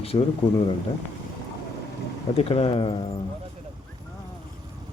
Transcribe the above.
చివరి కూనూరు అంట. అయితే ఇక్కడ.